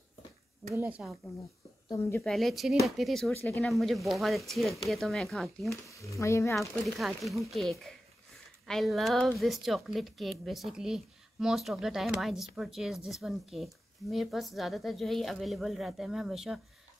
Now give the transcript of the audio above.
गला साफ होगा। तो मुझे पहले अच्छी नहीं लगती थी स्वीट्स, लेकिन अब मुझे बहुत अच्छी लगती है तो मैं खाती हूँ। और ये मैं आपको दिखाती हूँ cake. I love this chocolate cake. Basically most of the time I just purchase this one cake. मेरे पास ज़्यादातर जो है ये अवेलेबल रहता है, मैं हमेशा।